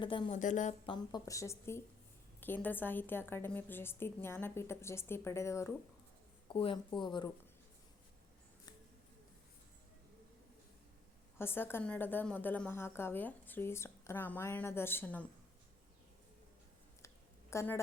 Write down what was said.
ಕನ್ನಡದ ಮೊದಲ ಪಂಪ ಪ್ರಶಸ್ತಿ, ಕೇಂದ್ರ ಸಾಹಿತ್ಯ ಅಕಾಡೆಮಿ ಪ್ರಶಸ್ತಿ, ಜ್ಞಾನಪೀಠ ಪ್ರಶಸ್ತಿ ಪಡೆದವರು ಕುವೆಂಪು ಅವರು. ಹೊಸಗನ್ನಡದ ಮೊದಲ ಮಹಾಕಾವ್ಯ ಶ್ರೀ ರಾಮಾಯಣ ದರ್ಶನಂ. ಕನ್ನಡ.